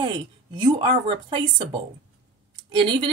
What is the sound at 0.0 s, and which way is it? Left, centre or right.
A woman's voice, centre.